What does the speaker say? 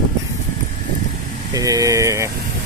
E.